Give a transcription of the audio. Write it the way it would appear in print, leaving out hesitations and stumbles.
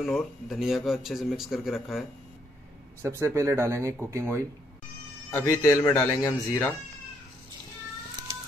और धनिया का अच्छे से मिक्स करके रखा है। सबसे पहले डालेंगे कुकिंग ऑयल। अभी तेल में डालेंगे हम ज़ीरा।